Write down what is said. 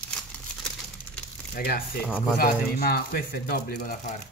Ragazzi, scusatemi, ma questo è d'obbligo da fare.